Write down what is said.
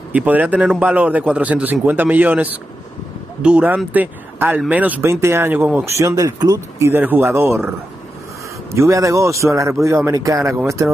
Y podría tener un valor de 450 millones durante al menos 20 años con opción del club y del jugador. Lluvia de gozo en la República Dominicana con este nuevo.